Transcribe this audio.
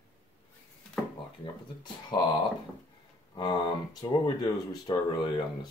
Locking up at the top. So what we do is we start really on the